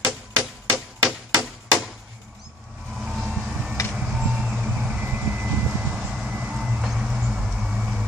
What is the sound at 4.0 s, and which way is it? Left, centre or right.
Music, centre.